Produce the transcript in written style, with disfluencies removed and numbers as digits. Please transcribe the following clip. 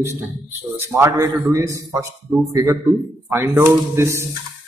Time. So the smart way to do is first do figure 2, find out this.